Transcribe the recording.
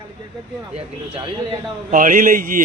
2 kilo 40 રૂપિયા. અઢી લઈ જઈએ.